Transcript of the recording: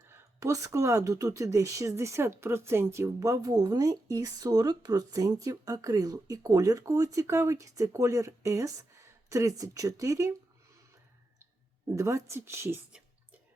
По складу тут іде 60% бавовни і 40% акрилу. І колір, кого цікавить, це колір S3426.